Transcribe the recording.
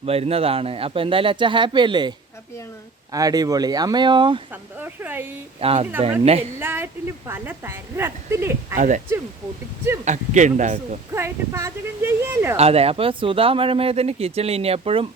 വരുന്നതാണ്. അപ്പൊ എന്തായാലും അച്ഛ ഹാപ്പി അല്ലേ? ഹാപ്പിയാണ്. അടിപൊളി. അമ്മയോ? സന്തോഷമായി. അതന്നെ. എല്ലാറ്റിലും പല തരത്തില് അരച്ചും പൊടിച്ചും ഒക്കെ ഉണ്ടാക്കും, സുഖമായിട്ട് പാചകം ചെയ്യാലോ. അതെ. അപ്പൊ സുധാ മഴമേഘത്തിന്റെ കിച്ചണിൽ ഇനി എപ്പോഴും